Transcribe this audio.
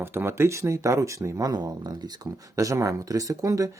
Автоматичний та ручний, manual на англійському. Нажимаємо 3 секунди.